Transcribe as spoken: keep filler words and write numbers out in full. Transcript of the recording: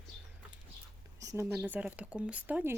Ось на мене зараз в такому стані.